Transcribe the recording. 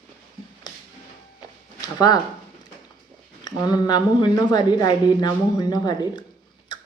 আফা, অনর নামও হই ন ফারির, আইডির নামও হই ন ফারির।